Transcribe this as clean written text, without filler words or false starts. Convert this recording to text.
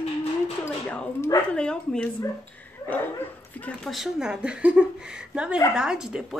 Muito legal, muito legal mesmo. Eu fiquei apaixonada. Na verdade, depois